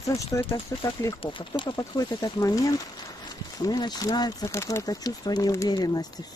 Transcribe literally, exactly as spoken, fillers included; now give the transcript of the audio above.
Что это все так легко. Как только подходит этот момент, у меня начинается какое-то чувство неуверенности.